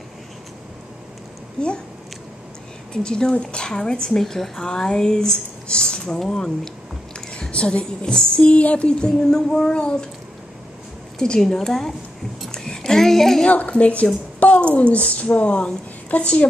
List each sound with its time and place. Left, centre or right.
2.9 s speech: centre
7.2 s a sound: centre
7.5 s a woman's voice: left
8.5 s speech: left
11.1 s speech: centre
12.4 s a sound: centre
13.5 s a woman's voice: left